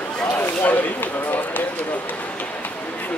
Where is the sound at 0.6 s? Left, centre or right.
Left.